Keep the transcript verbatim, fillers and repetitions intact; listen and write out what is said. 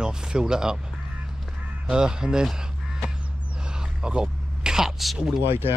I'll fill that up, uh, and then I've got cuts all the way down.